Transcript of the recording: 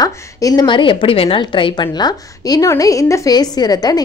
இந்த மாதிரி எப்படி வேணாலும் ட்ரை பண்ணலாம். இன்னொன்று, இந்த ஃபேஸ் சீரத்தை